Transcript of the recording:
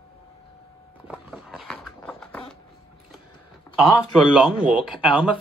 After a long walk, Elmer